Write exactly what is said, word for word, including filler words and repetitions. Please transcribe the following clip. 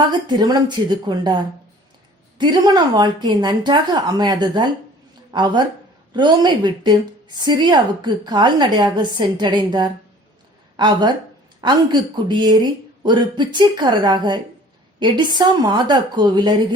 திருமணம் செய்து கொண்டார். திருமண வாழ்க்கை நன்றாக அமையாததால் அவர் ரோமை விட்டு சிரியாவுக்கு கால்நடையாக சென்றடைந்தார். அவர் அங்கு குடியேறி ஒரு பிச்சைக்காரராக எடிசா மாதா கோவில் அருகில்.